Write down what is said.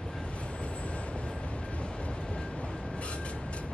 (no speech)